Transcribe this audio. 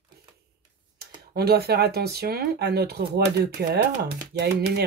On doit faire attention à notre roi de cœur. Il y a une énergie.